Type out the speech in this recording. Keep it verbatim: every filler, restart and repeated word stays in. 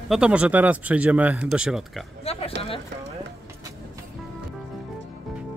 No to może teraz przejdziemy do środka. Zapraszamy.